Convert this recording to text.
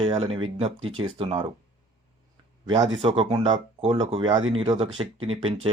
చేయాలని విజ్ఞప్తి చేస్తున్నారు. వ్యాధి సోకకుండా కోళ్లకు వ్యాధి నిరోధక శక్తిని పెంచే.